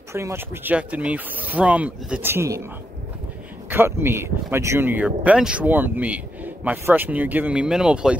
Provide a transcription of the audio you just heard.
Pretty much rejected me from the team. Cut me my junior year, bench warmed me my freshman year, giving me minimal play.